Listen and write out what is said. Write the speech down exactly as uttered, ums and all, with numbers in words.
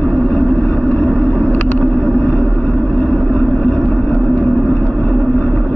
(no speech)